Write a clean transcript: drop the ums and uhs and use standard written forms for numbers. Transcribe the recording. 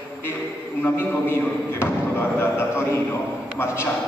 E un amico mio che è venuto da Torino, Marciano,